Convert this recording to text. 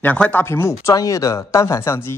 两块大屏幕，专业的单反相机。